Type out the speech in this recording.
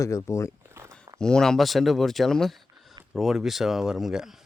இருக்குது பூமி. 3 50 send பொறிச்சாலும் road piece வருங்க.